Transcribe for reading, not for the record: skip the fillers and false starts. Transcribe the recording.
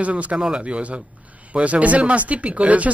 Ese no es canola, digo, esa puede ser es el más típico, de hecho.